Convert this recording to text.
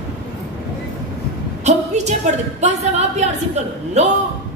हम पीछे पड़ गए, भाई साहब आप भी आरसीएम कर लो। नो।